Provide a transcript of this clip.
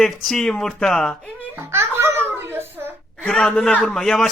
Çiğ yumurta. Ama vuruyorsun. Dur, alnına vurma. Yavaş.